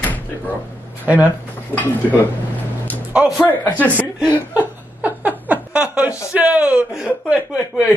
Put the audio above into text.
Hey, bro. Hey, man. What are you doing? Oh, frick! I just... Oh, shoot! Wait, wait, wait.